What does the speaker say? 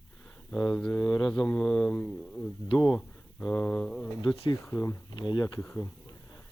Разом до цих, яких.